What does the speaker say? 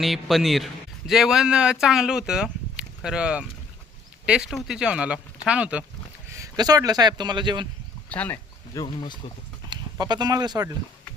आणि पनीर. जेवण चांगलं होतं खरं, टेस्ट होती जेवणाला, छान होतं. कसं वाटलं साहेब तुम्हाला जेवण? छान आहे जेवण, मस्त होतं. पप्पा, तुम्हाला कसं वाटलं?